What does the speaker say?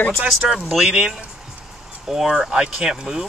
Once I start bleeding or I can't move,